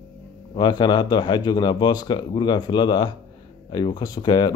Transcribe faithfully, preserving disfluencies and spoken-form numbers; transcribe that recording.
Waa kana hadda waxaa joognaa booska gurigan villada ah ayuu ka sukeeyaa.